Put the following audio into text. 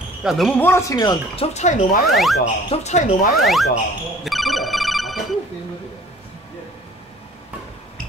야, 너무 몰아치면 접 차이 너무 많이 나니까. 접 차이 너무 많이 나니까. 그래. 맞춰주고 뛰는 거지.